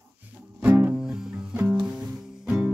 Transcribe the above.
(no speech)